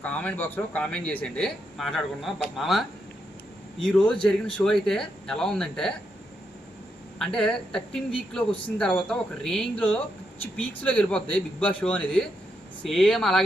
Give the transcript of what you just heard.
Comment బాక్స్లో comment చేసేయండి, మాట్లాడుకుందాం. మామ, ఈరోజు జరిగిన షో అయితే ఎలా ఉందంటే, అంటే 13 వీక్లోకి వచ్చిన తర్వాత ఒక రేంజ్లో పిచ్చి పీక్స్లోకి వెళ్ళిపోద్ది big boss show అనేది. సేమ్ అలాగే.